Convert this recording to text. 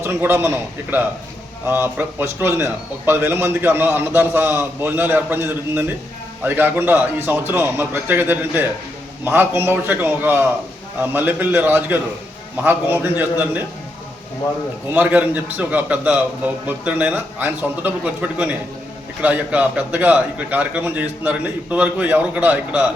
సంవత్సరం కూడా మనం ఇక్కడ ఫస్ట్ రోజున ఒక 10,000 మందికి అన్నదాన భోజనాలు ఏర్పాటు చేయడం జరుగుతుందండి. అది కాకుండా ఈ సంవత్సరం మన ప్రత్యేకత ఏంటంటే మహాకుంభాభిషేకం ఒక మల్లెపల్లి రాజు గారు మహాకుంభాభిషేకం చేస్తున్నారండి. కుమార్ గారు అని చెప్పేసి ఒక పెద్ద భక్తుడైనా ఆయన సొంత డబ్బులు ఖర్చు పెట్టుకొని ఇక్కడ ఈ యొక్క పెద్దగా ఇక్కడ కార్యక్రమం చేయిస్తున్నారండి. ఇప్పటి వరకు ఎవరు కూడా ఇక్కడ